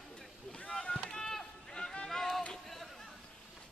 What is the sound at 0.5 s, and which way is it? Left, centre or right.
Rowboat, left.